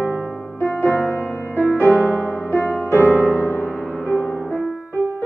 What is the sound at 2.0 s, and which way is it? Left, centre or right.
Music, left.